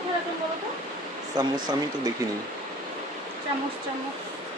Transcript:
রাখলাম বলো তো? চামচ আমি তো দেখিনি। চামচ চামচ।